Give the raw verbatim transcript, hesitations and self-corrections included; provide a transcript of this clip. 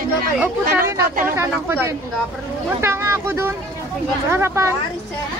O, punta rin ako. Tanong ko din. Punta nga ako doon. Sa harapan.